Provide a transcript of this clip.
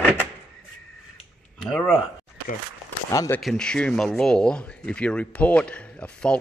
All right. Go. Under consumer law, if you report a fault